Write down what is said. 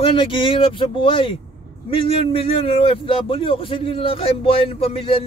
Mga naghihirap sa buhay. Milyon-milyon ng OFW kasi hindi nila kayang buhay ng pamilya.